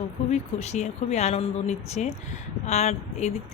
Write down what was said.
খুবই খুশি, খুবই আনন্দ নিচ্ছে। আর এদিক।